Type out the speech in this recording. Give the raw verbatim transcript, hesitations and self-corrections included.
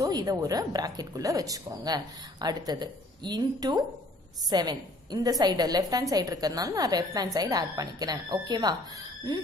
இதை ஒரு பிராக்கெட்குள்ள வச்சுக்கோங்க. அடுத்தது இன்டூ செவன். இந்த side left hand side இருக்கிறதுனால நான் left hand side add பண்ணிக்கிறேன். ஓகேவா?